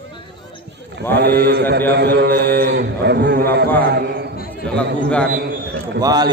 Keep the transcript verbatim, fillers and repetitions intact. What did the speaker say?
Kembali akan diambil oleh delapan, dilakukan kembali.